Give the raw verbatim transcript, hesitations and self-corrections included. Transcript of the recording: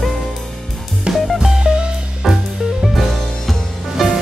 (no speech)